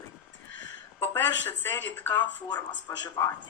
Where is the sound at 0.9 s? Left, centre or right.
Left.